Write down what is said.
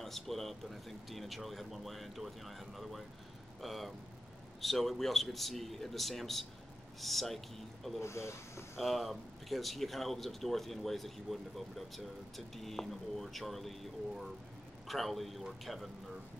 Of split up, and I think Dean and Charlie had one way, and Dorothy and I had another way. So we also could see into Sam's psyche a little bit, because he kind of opens up to Dorothy in ways that he wouldn't have opened up to Dean or Charlie or Crowley or Kevin or